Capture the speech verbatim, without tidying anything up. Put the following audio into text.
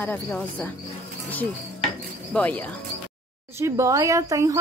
Maravilhosa. Jiboia. Jiboia tá enrolada.